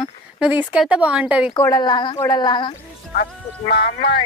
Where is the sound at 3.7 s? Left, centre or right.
Left.